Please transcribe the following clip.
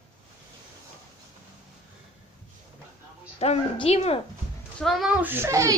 Там Дима сломал шею.